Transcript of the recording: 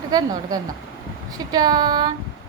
കിടന്നോ കിടന്നോ. ഷിറ്റാ.